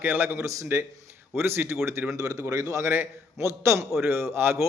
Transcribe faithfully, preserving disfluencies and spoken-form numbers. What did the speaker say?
കേരള കോൺഗ്രസിന്റെ ഒരു സീറ്റ് കൂടി തിരുവനന്തപുരത്ത് കുറയുന്നു. അങ്ങനെ മൊത്തം ഒരു ആഘോ.